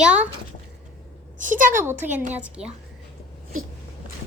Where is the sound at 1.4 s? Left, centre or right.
Right.